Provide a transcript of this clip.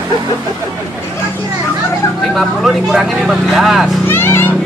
50 dikurangi 15.